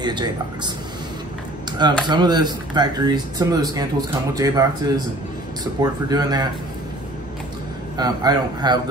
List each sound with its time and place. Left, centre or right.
0.0 s speech: centre
1.7 s speech: centre
8.0 s speech: centre